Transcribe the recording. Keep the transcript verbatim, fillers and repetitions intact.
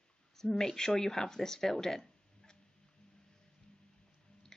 So make sure you have this filled in.